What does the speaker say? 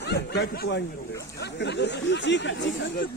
Как и планировалось. Тихо, тихо.